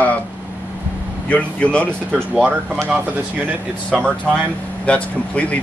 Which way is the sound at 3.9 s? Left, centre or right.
Centre.